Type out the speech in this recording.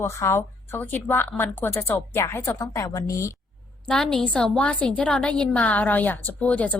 เขา เขาก็คิดว่ามันควรจะจบอยากให้จบตั้งแต่วันนี้ ด้านหนิงเสริมว่าสิ่งที่เราได้ยินมาเราอยากจะพูดอยากจะ